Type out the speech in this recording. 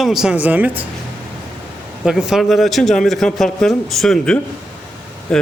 Sana zahmet. Bakın farları açınca Amerikan parklarım söndü.